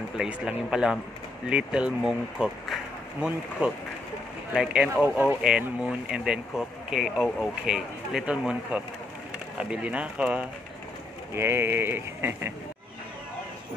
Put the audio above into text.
Place lang yung pala, Little Moon Cook. Moon Cook. Like Moon, Moon, and then Cook, Kook. Little Moon Cook. Kabili na ako. Yay!